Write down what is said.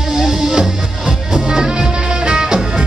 (no speech)